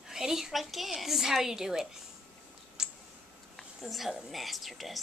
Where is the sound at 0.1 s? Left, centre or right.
Centre.